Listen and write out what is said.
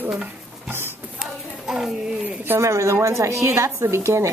So remember, the ones right here, that's the beginning.